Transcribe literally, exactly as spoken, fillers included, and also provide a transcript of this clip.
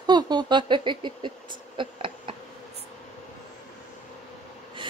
What are you doing?